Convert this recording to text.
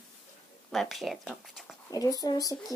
Вообще. Рисуем всякие.